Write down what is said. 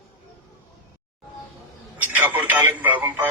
Chittapur taluk Belagumpa.